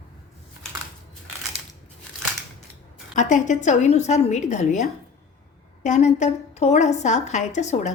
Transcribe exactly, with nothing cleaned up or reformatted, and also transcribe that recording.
आता ह्याच्यात चवीनुसार मीठ घालूया. त्यानंतर थोडासा खायचा सोडा.